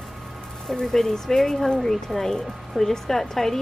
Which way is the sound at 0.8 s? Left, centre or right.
Centre.